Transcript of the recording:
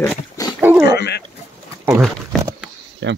All right, man. Okay.